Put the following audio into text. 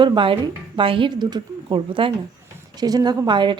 বাইরে বাহির দুটো করবো, তাই না? সেই জন্য দেখো বাইরেটা।